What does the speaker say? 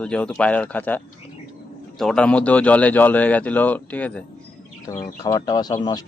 যেহেতু পায়রার খাঁচা, তো ওটার মধ্যেও জলে জল হয়ে গেছিলো, ঠিক আছে। তো খাবার টাবার সব নষ্ট।